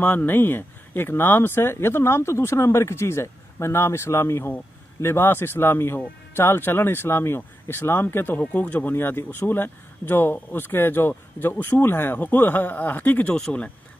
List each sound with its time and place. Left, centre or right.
0.0 s speech: left